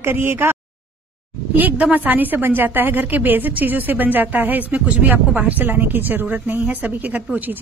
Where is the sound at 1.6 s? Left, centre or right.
Right.